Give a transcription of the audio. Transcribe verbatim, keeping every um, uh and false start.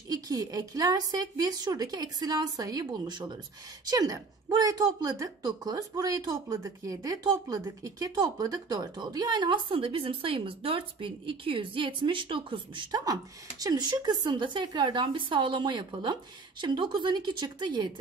ikiyi eklersek biz şuradaki eksilen sayıyı bulmuş oluruz. Şimdi burayı topladık dokuz, burayı topladık yedi, topladık iki, topladık dört oldu. Yani aslında bizim sayımız dört bin iki yüz yetmiş dokuzmuş. Tamam. Şimdi şu kısımda tekrardan bir sağlama yapalım. Şimdi dokuzdan iki çıktı yedi.